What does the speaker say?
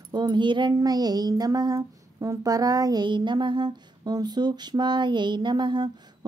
ಓಂ ಹಿರಣ್ಮಯೈ ನಮಃ. ಓಂ ಪರಾಯೈ ನಮಃ. ಓಂ ಸೂಕ್ಷ್ಮಾಯೈ ನಮಃ.